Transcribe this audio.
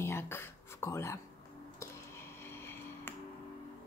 Jak w kole.